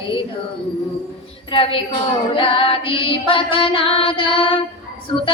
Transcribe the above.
ರವಿಕೋಲ ದೀಪಕನಾದ ಸುತ.